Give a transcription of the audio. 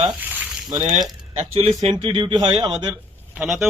মানে actually sentry duty হয় আমাদের থানাতেও।